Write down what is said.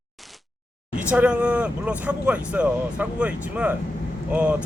이 차량은 물론 사고가 있어요. 사고가 있지만.